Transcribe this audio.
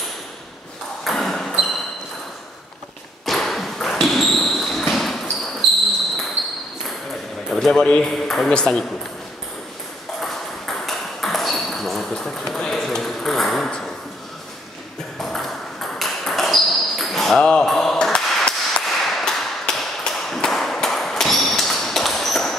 Dobře, Bory, pojďme Staníku. No, to stačí. Jo.